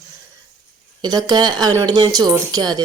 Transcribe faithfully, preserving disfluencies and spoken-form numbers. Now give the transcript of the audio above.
ഇതൊക്കെ അവനോട് ഞാൻ ചോദിക്കും ആദ്യം.